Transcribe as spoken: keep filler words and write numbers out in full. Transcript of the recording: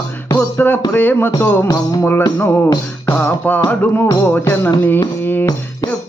పుత్ర ప్రేమతో మమ్ములను కాపాడుము ఓ జననీ.